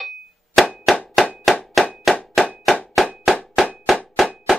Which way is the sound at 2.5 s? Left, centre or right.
Centre.